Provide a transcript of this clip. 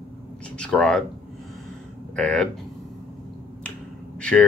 Subscribe, add, share.